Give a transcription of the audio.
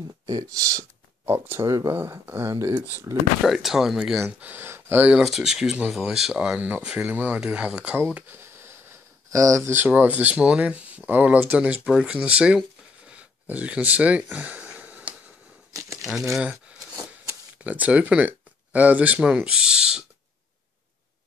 It's October and it's Loot Crate time again. You'll have to excuse my voice, I'm not feeling well, I do have a cold. This arrived this morning. All I've done is broken the seal, as you can see. And let's open it. This month's